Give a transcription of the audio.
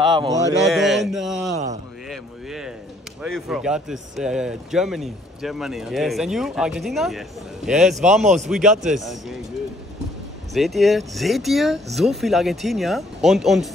Vamos, Maradona. Muy bien, muy bien. Where are you from? We got this, Germany. Germany, okay. Yes, and you, Argentina? Yes. Yes, vamos, we got this. Okay, good. Seht ihr? Seht ihr? So viele Argentinier. Und